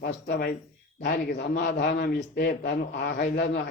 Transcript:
స్పష్టమైంది. దానికి సమాధానం ఇస్తే తను ఆహిలను.